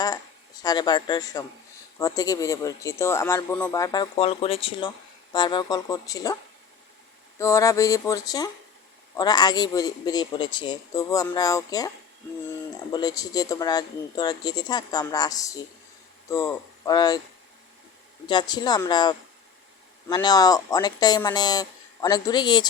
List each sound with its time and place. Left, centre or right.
0.6 s speech: centre
7.3 s speech: centre
12.9 s speech: centre
18.3 s speech: centre